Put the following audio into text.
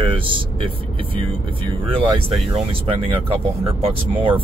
Is if you realize that you're only spending a couple hundred bucks more.